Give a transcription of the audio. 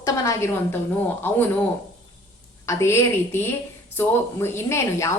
ಉತ್ತಮನಾಗಿರುವಂಥವನು ಅವನು. ಅದೇ ರೀತಿ ಸೊ ಇನ್ನೇನು ಯಾವ.